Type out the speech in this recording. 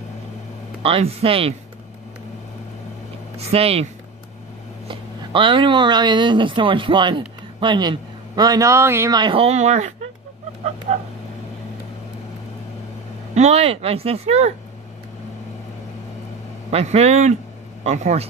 I'm safe. Safe. I don't more around here. This is so much fun. Question. My dog eat my homework. What? My sister? My food? Of course.